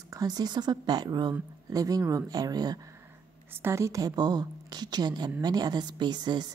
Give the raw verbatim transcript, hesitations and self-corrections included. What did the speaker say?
Consists of a bedroom, living room area, study table, kitchen and many other spaces.